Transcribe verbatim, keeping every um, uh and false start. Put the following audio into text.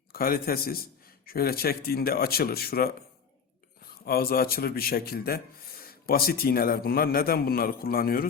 Kalitesiz. Şöyle çektiğinde açılır. Şura ağzı açılır bir şekilde. Basit iğneler bunlar. Neden bunları kullanıyoruz?